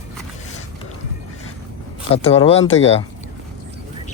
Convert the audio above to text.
কাটতে পারবেন থেকে?